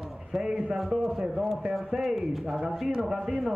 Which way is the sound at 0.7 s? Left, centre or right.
Centre.